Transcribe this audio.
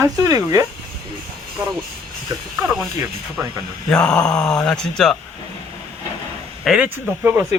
할 소리 그게? 숟가락, 진짜 숟가락 얹기가 미쳤다니까요. 야, 나 진짜 LH 덮여버렸어.